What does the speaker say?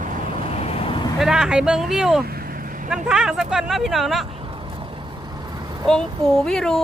เวลาให้เบิ่งวิวนำทางซะก่อนเนาะพี่น้องเนาะ องค์ปู่วิรู